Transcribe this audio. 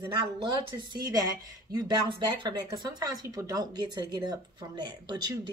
And I love to see that you bounce back from that, because sometimes people don't get to get up from that, but you